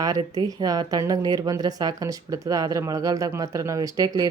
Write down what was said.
ಆ ರೀತಿ ತಣ್ಣಗೆ ನೀರು ಬಂದರೆ ಸಾಕು ಅನಿಸ್ಬಿಡ್ತದೆ. ಆದರೆ ಮಳೆಗಾಲದಾಗ ಮಾತ್ರ ನಾವು ಎಷ್ಟೇ ಕ್ಲೀನ್.